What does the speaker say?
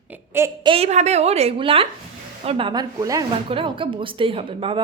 এইভাবে ও রেগুলার ওর বাবার কোলে একবার করে ওকে বসতেই হবে। বাবা।